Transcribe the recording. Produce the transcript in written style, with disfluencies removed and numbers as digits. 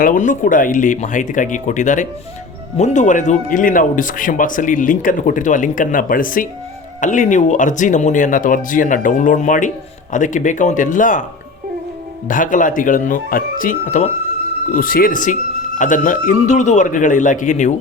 ಸ್ಥಳವನ್ನು ಕೂಡ ಇಲ್ಲಿ ಮಾಹಿತಿಗಾಗಿ ಕೊಟ್ಟಿದ್ದಾರೆ. ಮುಂದುವರೆದು ಇಲ್ಲಿ ನಾವು ಡಿಸ್ಕ್ರಿಪ್ಷನ್ ಬಾಕ್ಸಲ್ಲಿ ಲಿಂಕನ್ನು ಕೊಟ್ಟಿರ್ತೀವಿ. ಆ ಲಿಂಕನ್ನು ಬಳಸಿ ಅಲ್ಲಿ ನೀವು ಅರ್ಜಿ ನಮೂನೆಯನ್ನು ಅಥವಾ ಅರ್ಜಿಯನ್ನು ಡೌನ್ಲೋಡ್ ಮಾಡಿ, ಅದಕ್ಕೆ ಬೇಕಾದಂಥ ಎಲ್ಲ ದಾಖಲಾತಿಗಳನ್ನು ಹಚ್ಚಿ ಅಥವಾ ಸೇರಿಸಿ ಅದನ್ನು ಹಿಂದುಳಿದ ವರ್ಗಗಳ ಇಲಾಖೆಗೆ ನೀವು.